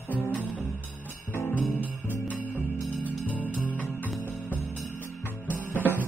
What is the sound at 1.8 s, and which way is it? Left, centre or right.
Jingle bell, left.